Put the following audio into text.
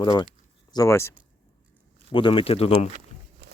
Давай, залазь. Будемо йти додому.